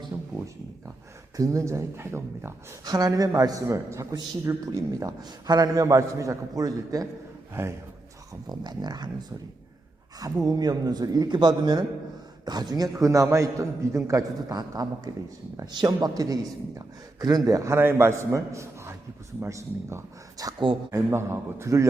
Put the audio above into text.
무엇입니까? 듣는 자의 태도입니다. 하나님의 말씀을 자꾸 씨를 뿌립니다. 하나님의 말씀이 자꾸 뿌려질 때, 에휴, 저건 뭐 맨날 하는 소리, 아무 의미 없는 소리 이렇게 받으면은 나중에 그나마 있던 믿음까지도 다 까먹게 돼 있습니다. 시험 받게 돼 있습니다. 그런데 하나님의 말씀을, 아, 이게 무슨 말씀인가 자꾸 갈망하고 들으려고.